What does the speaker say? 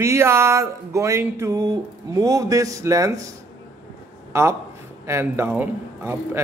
We are going to move this lens up and down, up.